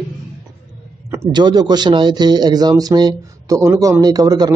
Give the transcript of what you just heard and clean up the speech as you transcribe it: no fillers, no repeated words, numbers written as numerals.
जो जो क्वेश्चन आए थे एग्जाम्स में तो उनको हमने कवर करने।